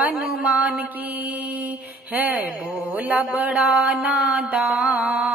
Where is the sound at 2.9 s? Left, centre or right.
Right.